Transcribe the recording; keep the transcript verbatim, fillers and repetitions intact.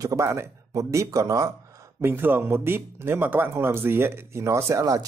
Cho các bạn ấy, một div của nó bình thường, một div nếu mà các bạn không làm gì ấy thì nó sẽ là.